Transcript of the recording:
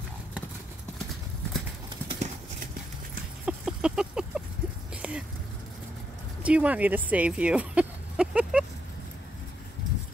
Do you want me to save you?